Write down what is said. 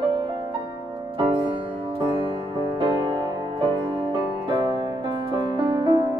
(no speech)